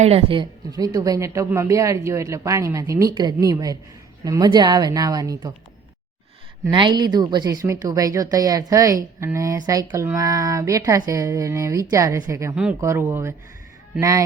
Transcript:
છે. સ્મિતુભાઈને ટબમાં બેહાડી દો એટલે પાણીમાંથી નીકળે જ નહીં બહાર, ને મજા આવે નાવાની. તો નાહી લીધું પછી સ્મિતુભાઈ જો તૈયાર થઈ અને સાયકલમાં બેઠા છે અને વિચારે છે કે શું કરવું હવે. નાય.